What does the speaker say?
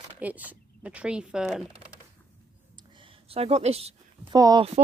It's the tree fern. So I got this for